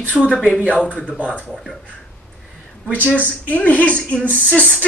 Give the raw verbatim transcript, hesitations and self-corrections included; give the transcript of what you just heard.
Threw the baby out with the bathwater, which is in his insistence.